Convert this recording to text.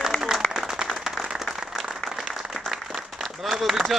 Bravo Bigiano.